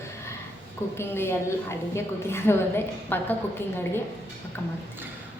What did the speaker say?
Cooking ಎಲ್ಲ ಅಡುಗೆ, cooking ಎಲ್ಲ ಒಂದೇ. ಪಕ್ಕ ಕುಕ್ಕಿಂಗ್ ಅಡುಗೆ ಪಕ್ಕ ಮಾಡ್ತೀನಿ.